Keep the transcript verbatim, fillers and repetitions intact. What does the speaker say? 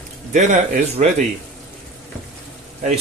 Dinner is ready. A